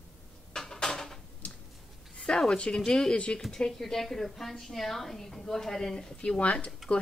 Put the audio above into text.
So what you can do is you can take your decorative punch now and you can go ahead and, if you want, go